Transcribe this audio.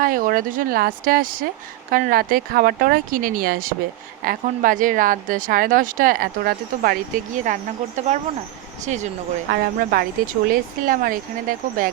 ওরা দুজন লাস্টে আসছে, কারণ রাতের খাবারটা ওরা কিনে নিয়ে আসবে। এখন বাজে রাত 10:30, এত রাতে তো বাড়িতে গিয়ে রান্না করতে পারবো না, সেই জন্য করে। আর আমরা বাড়িতে চলে এসেছিলাম। আর এখানে দেখো ব্যাগ।